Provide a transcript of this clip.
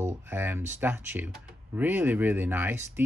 statue. Really, really nice.